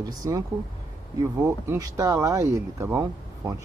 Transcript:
5 e vou instalar ele, tá bom? Fonte.